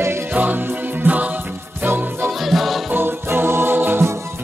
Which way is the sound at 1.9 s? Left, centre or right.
Right.